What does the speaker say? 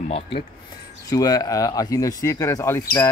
Maklik. So as jy nou seker is al die vlerke